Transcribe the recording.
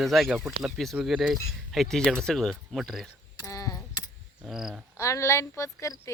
जाग्यावर कुठला पीस वगैरे आहे तिच्याकडे सगळं मटेरियल. ऑनलाईन पोच करते.